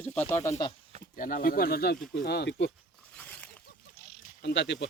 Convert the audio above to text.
తోట అంతా. తిప్పు అట్లా తిప్పు. తిప్పు. అంతా తిప్పు.